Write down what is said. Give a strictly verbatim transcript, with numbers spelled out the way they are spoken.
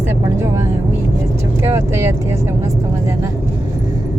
પણ જો વાહે ઉઈ ગયા છે. કેવા તૈયાર થયા છે મસ્ત મજાના.